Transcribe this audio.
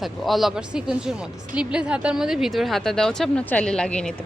থাকবে all over সিকোয়েন্সের মধ্যে, স্লিভলেস হাতার মধ্যে ভিতরে হাতা দেওয়া হচ্ছে, আপনার চাইলে লাগিয়ে নিতে।